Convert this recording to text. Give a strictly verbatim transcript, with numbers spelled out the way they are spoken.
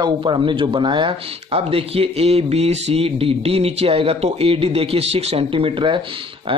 ऊपर हमने जो बनाया। अब देखिए A B C D, D नीचे आएगा तो ए डी देखिए सिक्स सेंटीमीटर है।